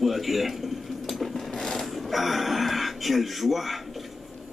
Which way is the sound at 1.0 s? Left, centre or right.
Centre.